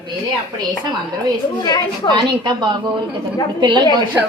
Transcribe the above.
వేరే అప్పుడు వేసాం, అందరూ వేసింది, కానీ ఇంకా బాగోవాలి కదా ఇప్పుడు పిల్లల భవిష్యత్తు.